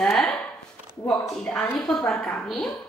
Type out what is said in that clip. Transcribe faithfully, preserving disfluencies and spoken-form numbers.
Łokcie idealnie pod barkami.